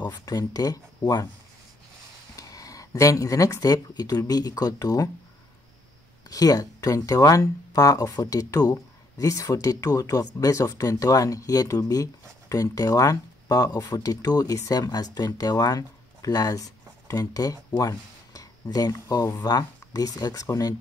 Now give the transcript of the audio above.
Of 21. Then in the next step it will be equal to here 21 power of 42. This 42 to a base of 21, here it will be 21 power of 42 is same as 21 plus 21. Then over this exponent.